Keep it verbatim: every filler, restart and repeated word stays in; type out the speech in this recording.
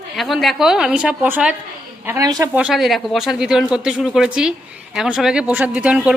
এখন দেখো আমি সব প্রসাদ, এখন আমি সব প্রসাদ, এই দেখো প্রসাদ বিতরণ করতে শুরু করেছি। এখন সবাইকে প্রসাদ বিতরণ করব।